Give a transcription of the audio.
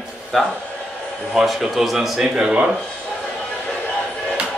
Tá? O roche que eu tô usando sempre agora.